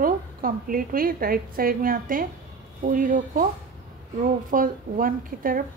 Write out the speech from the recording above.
रो complete हुई। Right side में आते हैं, पूरी रो को रो फॉर 1 की तरफ।